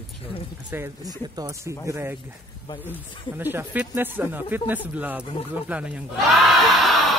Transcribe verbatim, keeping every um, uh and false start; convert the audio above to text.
Kasi ito si Greg. Ano siya? Fitness, ano, fitness vlog. Ang plano niyang gawin.